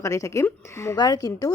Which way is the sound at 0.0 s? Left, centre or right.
Left.